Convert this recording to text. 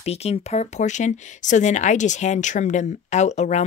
Beaking part portion. So then I just hand trimmed them out around.